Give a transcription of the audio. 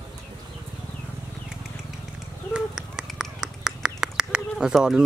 Giò.